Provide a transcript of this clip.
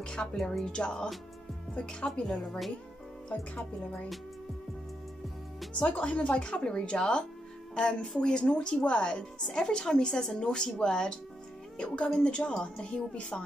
Vocabulary jar. Vocabulary. So I got him a vocabulary jar for his naughty words. So every time he says a naughty word, it will go in the jar and he will be fine.